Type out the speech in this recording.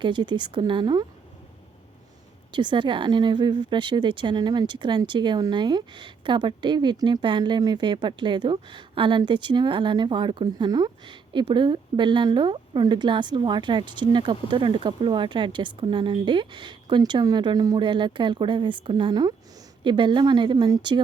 KG తీసుకున్నాను. చూసారుగా, నేను ఇవి ఫ్రెష్గా తెచ్చానండి, మంచి క్రంచీగా ఉన్నాయి కాబట్టి వీటిని ప్యాన్లో ఏమీ వేపట్లేదు, అలానే తెచ్చినవి అలానే వాడుకుంటున్నాను. ఇప్పుడు బెల్లంలో 2 గ్లాసులు వాటర్ యాడ్, చిన్న కప్పుతో 2 కప్పులు వాటర్ యాడ్ చేసుకున్నానండి. కొంచెం 2-3 ఎలక్కాయలు కూడా వేసుకున్నాను. ఈ బెల్లం అనేది మంచిగా